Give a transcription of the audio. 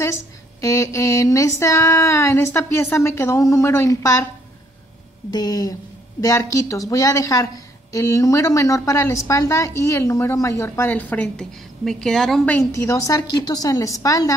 En esta pieza me quedó un número impar de arquitos. Voy a dejar el número menor para la espalda y el número mayor para el frente. Me quedaron 22 arquitos en la espalda.